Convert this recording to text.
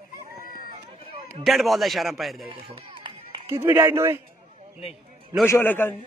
Dead ball दा इशारा umpire दा तरफों। कितनी डेड नो है? नहीं। नो शो लगा।